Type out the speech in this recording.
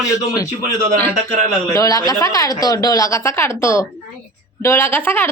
पण येतो, मच्छी पण येतो. आता नाटक करायला लागलाय. डोळा कसा काढतो, डोळा कसा काढतो, डोळा कसा काढतो.